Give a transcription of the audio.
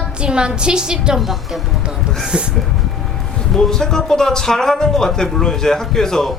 지만 70점밖에 못 얻었어. 뭐 생각보다 잘하는 것 같아. 물론 이제 학교에서.